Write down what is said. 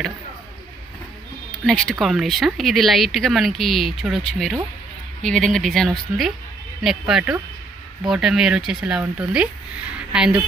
Next combination ఇది లైట్గా మనకి చూడొచ్చు మీరు, ఈ విధంగా డిజైన్ వస్తుంది. Neck part bottom wear వచ్చేసి ఇలా ఉంటుంది. అండ్.